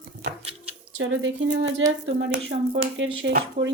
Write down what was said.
চলো দেখে নেওয়া যাক তোমার এই সম্পর্কের শেষ।